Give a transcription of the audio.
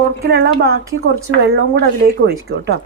പോർക്കിലുള്ള ബാക്കി കുറച്ച് വെള്ളവും കൂടെ അതിലേക്ക് ഒഴിക്കും കേട്ടോ.